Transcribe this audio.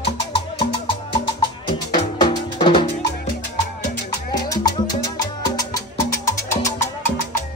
(no speech)